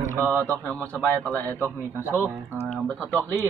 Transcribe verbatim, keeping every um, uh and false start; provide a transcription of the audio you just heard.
Ờ, tôi phải một sbai tao lại tôi mình chẳng số, ờ, bữa tôi li.